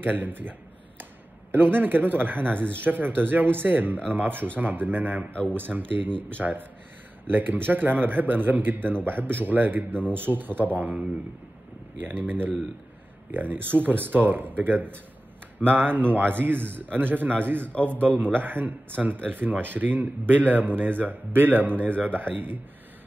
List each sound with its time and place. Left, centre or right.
0.0 s a man's voice: right
12.0 s a man's voice: right